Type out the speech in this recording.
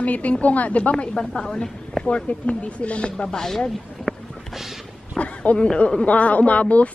Meeting ko nga, 'di ba may ibang tao na porket hindi sila nagbabayad. Umabos.